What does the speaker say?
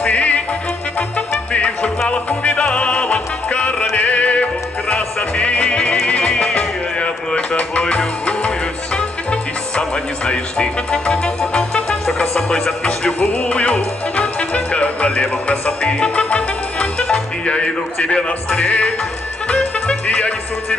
Ты в журналах увидала королеву красоты. Я одной тобой любуюсь, и сама не знаешь ты, что красотой затмишь любую королеву красоты. И я иду к тебе навстречу, и я несу тебе.